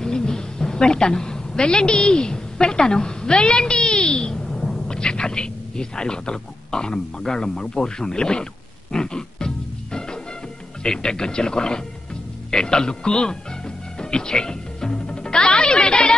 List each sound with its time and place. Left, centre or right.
0.0 s a woman's voice: left
8.9 s music: left
10.8 s speech: left
13.9 s music: left